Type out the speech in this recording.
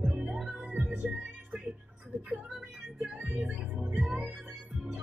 Never let 'em change me, so they cover me in daisies, daisies.